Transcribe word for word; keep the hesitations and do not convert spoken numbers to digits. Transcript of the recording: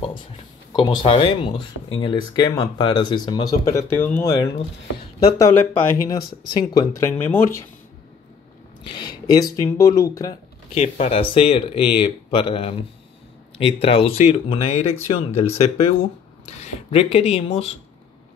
Buffer. Como sabemos, en el esquema para sistemas operativos modernos, la tabla de páginas se encuentra en memoria. Esto involucra que para hacer, eh, para eh, traducir una dirección del C P U, requerimos